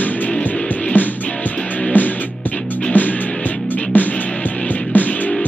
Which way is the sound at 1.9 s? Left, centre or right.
Left.